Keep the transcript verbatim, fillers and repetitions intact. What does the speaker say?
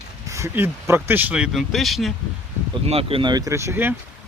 І практично ідентичні, однакові навіть рычаги.